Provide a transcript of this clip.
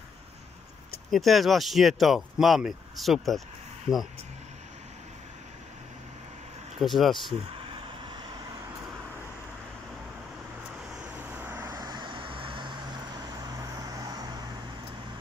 I to jest właśnie to. Mamy. Super. No. Tylko zacznę.